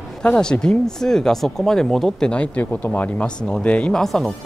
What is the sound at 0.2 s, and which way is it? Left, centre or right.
Speech, centre.